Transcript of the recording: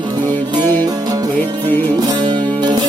Gibi etti.